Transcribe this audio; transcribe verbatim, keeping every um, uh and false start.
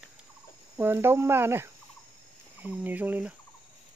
Ua đâu mà nè, nhiều trong lên nó.